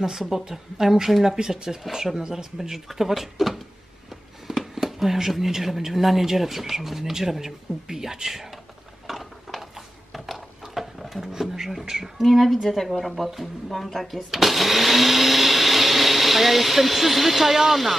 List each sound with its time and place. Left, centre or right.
0.0 s speech: centre
4.5 s a sound: centre
4.8 s speech: centre
9.0 s mechanisms: centre
10.1 s a sound: centre
11.8 s speech: centre
12.2 s speech: centre
14.3 s blender: centre